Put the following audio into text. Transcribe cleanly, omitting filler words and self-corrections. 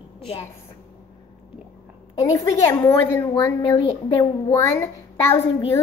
Yes. Yeah. And if we get more than 1 million, then 1,000 views,